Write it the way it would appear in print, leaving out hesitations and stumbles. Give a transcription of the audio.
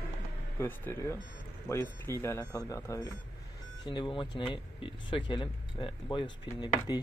gösteriyor. BIOS pili ile alakalı bir hata veriyor. Şimdi bu makineyi bir sökelim ve BIOS pilini bir değiştirelim.